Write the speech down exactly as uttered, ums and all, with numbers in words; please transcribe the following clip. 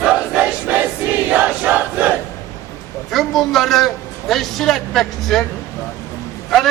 Sözleşmesi yaşatır. Tüm bunları teşhir etmek için.